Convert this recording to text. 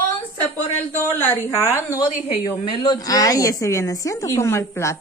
11 por el dólar, hija. Ah, no, dije yo, me lo llevo. Ay, ese viene siendo como el plato.